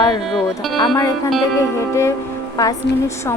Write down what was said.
আর রোদ। আমার এখান থেকে হেঁটে 5 মিনিট।